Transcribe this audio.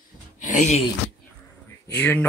Hey, you know.